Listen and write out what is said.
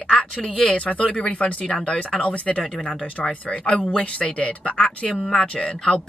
Actually years, so I thought it'd be really fun to do Nando's, and obviously they don't do a Nando's drive-through. I wish they did, but actually imagine how